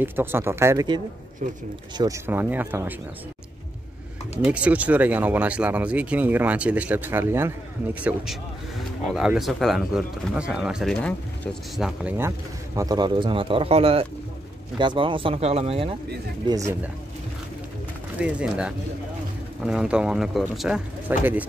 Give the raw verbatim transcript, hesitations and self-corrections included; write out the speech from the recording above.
Ikki to'qson to'rt qayerdagi edi? Sho'rchi. Sho'rchi tumanining avtomashinasi. Nexia uch so'ragan obunachilarimizga ikki ming yigirmanchi yilda ishlab chiqarilgan Nexia uch. Hozir облицовка larni ko'rib turibmiz, almashtirilgan, cho'zgichdan qilingan. Motorlari o'zini motori, holi gaz ballon установка qilinmagan, benzinda. Benzinda. Mana yon tomonni ko'rinishi, sakkiz.